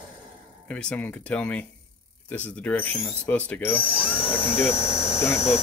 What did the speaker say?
Maybe someone could tell me if this is the direction that's supposed to go. I can do it. I've done it both.